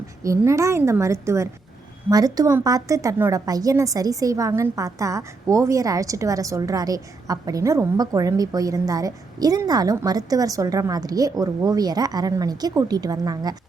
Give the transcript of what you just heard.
என்னடா இந்த மருத்துவர் மருத்துவம் பார்த்து தன்னோட பையனை சரி செய்வாங்கன்னு பார்த்தா ஓவியரை அழைச்சிட்டு வர சொல்கிறாரே அப்படின்னு ரொம்ப குழம்பி போயிருந்தார். இருந்தாலும் மருத்துவர் சொல்கிற மாதிரியே ஒரு ஓவியரை அரண்மனைக்கு கூட்டிகிட்டு வந்தாங்க.